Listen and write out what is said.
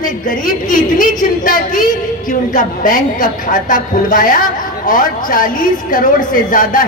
गरीब की इतनी चिंता की कि उनका बैंक का खाता खुलवाया और 40 करोड़ से ज्यादा।